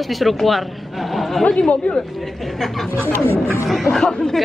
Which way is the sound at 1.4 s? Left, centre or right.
Left.